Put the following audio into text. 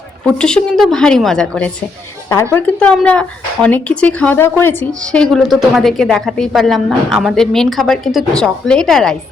পুট্টুসও কিন্তু ভারী মজা করেছে। তারপর কিন্তু আমরা অনেক কিছুই খাওয়া দাওয়া করেছি, সেইগুলো তো তোমাদেরকে দেখাতেই পারলাম না। আমাদের মেন খাবার কিন্তু চকলেট আর আইস।